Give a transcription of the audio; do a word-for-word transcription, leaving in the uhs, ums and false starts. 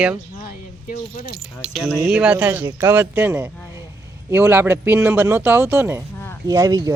એમ. હા, એમ કેવું પડે ને. એ વાત હશે કવત તે ને. હા, એ ઓલો આપણે પિન નંબર નહોતો આવતો ને, એ આવી ગયો.